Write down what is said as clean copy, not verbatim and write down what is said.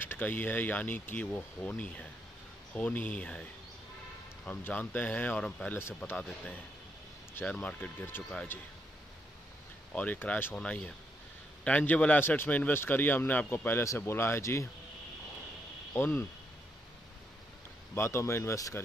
कही है, यानी कि वो होनी है, होनी ही है। हम जानते हैं और हम पहले से बता देते हैं, शेयर मार्केट गिर चुका है जी और ये क्रैश होना ही है। टैंजिबल एसेट्स में इन्वेस्ट करिए, हमने आपको पहले से बोला है जी, उन बातों में इन्वेस्ट करिए।